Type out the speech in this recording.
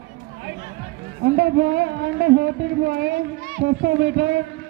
Under 14 boys 600 metre.